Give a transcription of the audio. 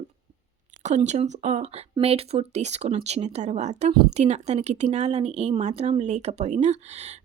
కొంచెం made food తీసుకొని వచ్చిన తర్వాత తనకి తినాలని ఏమాత్రం లేకపోయినా.